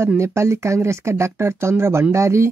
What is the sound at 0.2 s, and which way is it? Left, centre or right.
Speech, right.